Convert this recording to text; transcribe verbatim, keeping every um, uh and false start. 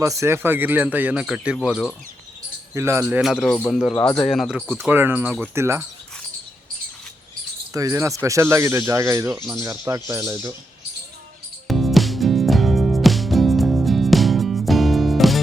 ಸೇಫಾಗಿರಲಿ ಅಂತ ಏನೋ ಕಟ್ಟಿರ್ಬೋದು. ಇಲ್ಲ ಅಲ್ಲಿ ಏನಾದರೂ ಬಂದು ರಾಜ ಏನಾದರೂ ಕುತ್ಕೊಳ್ಳೋಣ ಗೊತ್ತಿಲ್ಲ. ಸೊ ಇದೇನೋ ಸ್ಪೆಷಲ್ ಆಗಿದೆ ಜಾಗ ಇದು, ನನಗೆ ಅರ್ಥ ಆಗ್ತಾ ಇಲ್ಲ ಇದು.